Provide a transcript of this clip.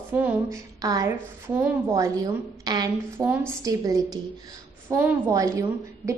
Foam are foam volume and foam stability. Foam volume.